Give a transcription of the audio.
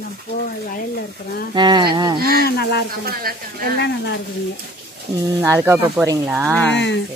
வயலில் இருக்கிறோம். நல்லா இருக்கும், எல்லாம் நல்லா இருக்குதுங்க. அதுக்காக இப்போ போகிறீங்களா?